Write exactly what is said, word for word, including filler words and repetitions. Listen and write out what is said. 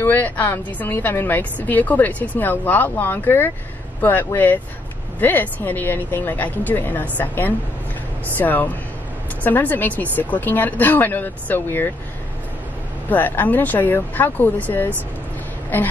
Do it um, decently if I'm in Mike's vehicle, but it takes me a lot longer. But with this handy dandy thing, like I can do it in a second. So sometimes it makes me sick looking at it though. I know that's so weird. But I'm gonna show you how cool this is and